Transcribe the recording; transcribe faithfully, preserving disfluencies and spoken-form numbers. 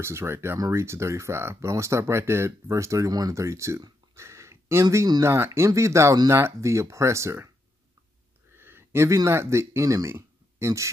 Verses right there. I'm gonna read to thirty-five, but I'm gonna stop right there at verse thirty-one and thirty-two. Envy not, envy thou not the oppressor. Envy not the enemy.